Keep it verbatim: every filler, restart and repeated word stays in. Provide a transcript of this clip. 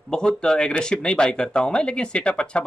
बहुत एग्रेसिव नहीं बाई करता हूं मैं, लेकिन सेटअप अच्छा।